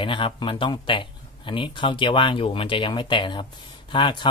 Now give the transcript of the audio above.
นะครับ มันต้องแตะ อันนี้เข้าเกียร์ว่างอยู่ มันจะยังไม่แตะนะครับ ถ้าเข้า